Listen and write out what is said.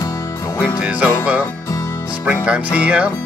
The winter's over, springtime's here.